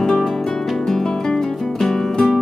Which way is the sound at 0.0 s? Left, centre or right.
Left.